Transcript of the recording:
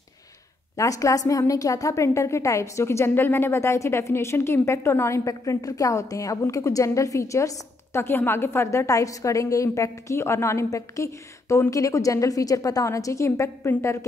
Last class में हमने किया था प्रिंटर के टाइप्स, जो कि जनरल मैंने बताई थी डेफिनेशन की इम्पैक्ट और non impact printer क्या होते हैं। अब उनके कुछ जनरल फीचर्स, ताकि हम आगे फर्दर टाइप्स करेंगे इम्पैक्ट की और नॉन इम्पैक्ट की, तो उनके लिए कुछ जनरल फीचर पता होना चाहिए कि इम्पैक्ट प्रिंटर के।